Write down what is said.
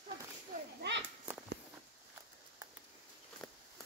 For that.